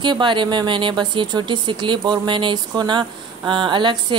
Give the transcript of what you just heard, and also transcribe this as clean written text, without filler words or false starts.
के बारे में मैंने बस ये छोटी सी क्लिप और मैंने इसको ना अलग से।